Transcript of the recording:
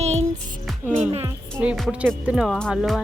నువ్వు ఇప్పుడు చెప్తున్నావా హలో?